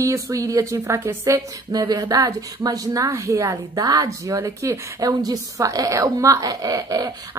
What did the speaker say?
Isso iria te enfraquecer, não é verdade? Mas na realidade, olha aqui, é um disfarce, é.